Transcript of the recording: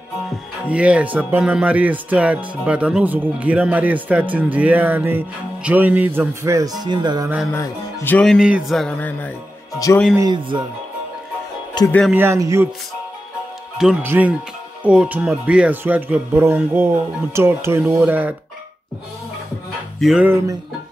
Yes, hapana mari yestart, but anozokugira mari yestart ndiani? Joinidza mufesi inda kanainai, joinidza kanainai, joinidza. To them young youths, don't drink all to mabeers, swatwe brongo, mutoto and all that. You hear me?